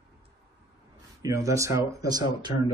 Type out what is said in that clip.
You know, that's how it turned.